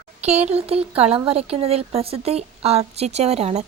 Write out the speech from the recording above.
കേരളത്തിൽ കളം വരയ്ക്കുന്നതിൽ പ്രസിദ്ധി ആർജിച്ചവരാണ്.